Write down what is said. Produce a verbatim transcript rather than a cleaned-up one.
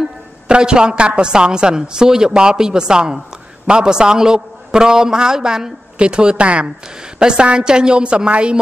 ត្រូវឆ្លងកាត់ព្រះសង្ឃសិន សួរយោបល់ពីព្រះសង្ឃ បើព្រះសង្ឃលោកព្រមហើយបានគេធ្វើតាម។ ដោយសារចេះញោម សម័យ